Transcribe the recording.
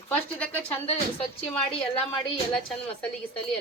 First ಇದಕ್ಕ ಚಂದ ಸ್ವಚ್ಛ ಮಾಡಿ, ಎಲ್ಲಾ ಮಾಡಿ, ಎಲ್ಲಾ ಚಂದ ಮಸಾಲಿ ಗಿಸಾಲಿ.